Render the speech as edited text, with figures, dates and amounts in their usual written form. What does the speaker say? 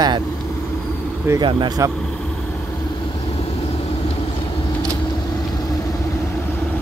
8ด้วยกันนะครับ